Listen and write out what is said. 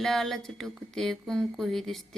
लालच टुकते कुंकूही दिसते.